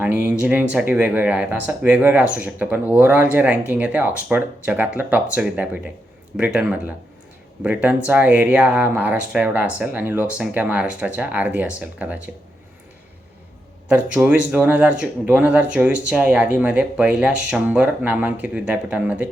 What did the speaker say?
आणि इंजिनिअरिंगसाठी वेगवेगळ्या आहेत, असं वेगवेगळं असू शकतं. पण ओव्हरऑल जे रँकिंग आहे ते ऑक्सफर्ड जगातलं टॉपचं विद्यापीठ आहे ब्रिटनमधलं. ब्रिटनचा एरिया हा महाराष्ट्र एवढा असेल आणि लोकसंख्या महाराष्ट्राच्या अर्धी असेल कदाचित. तर 2024च्या यादीमध्ये पहिल्या 100 नामांकित विद्यापीठांमध्ये.